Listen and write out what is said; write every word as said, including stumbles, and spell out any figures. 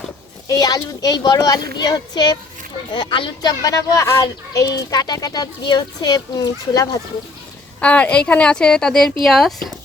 এই আলু, এই বড় আলু দিয়ে হচ্ছে আহ, আলুর চপ বানাবো, আর এই কাটা কাটা দিয়ে হচ্ছে উম, ছোলা ভাজবো। আর এইখানে আছে তাদের পেঁয়াজ।